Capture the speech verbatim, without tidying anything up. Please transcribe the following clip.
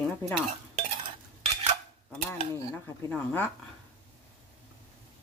เนาะพี่น้อง ประมาณนี้เนาะค่ะพี่น้องเนาะ